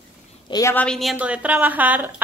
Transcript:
Ella va viniendo de trabajar.